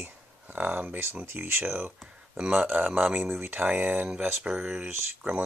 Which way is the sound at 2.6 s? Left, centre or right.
Right.